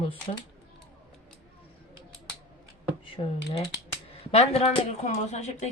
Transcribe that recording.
Kombosu. Şöyle. Ben Dranager kombosunu şekilde.